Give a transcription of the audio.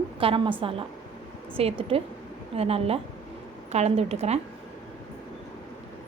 கரம் மசாலா சேர்த்துட்டு அதை நல்லா கலந்து விட்டுக்கிறேன்.